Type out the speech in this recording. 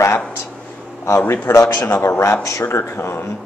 Wrapped reproduction of a wrapped sugar cone.